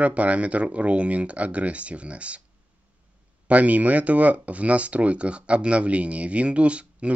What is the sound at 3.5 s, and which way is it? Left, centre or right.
Speech, right.